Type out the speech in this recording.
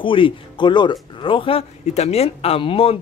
Hoodie color roja y también a.